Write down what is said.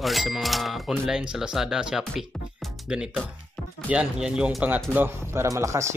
Or sa mga online, sa Lazada, Shopee. Ganito. Yan yung pangatlo para malakas.